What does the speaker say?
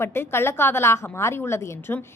கள்ளக்காதலாக மாறியுள்ளது என்றும்,